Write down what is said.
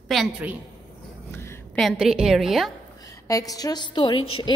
Pantry. Pantry area, extra storage.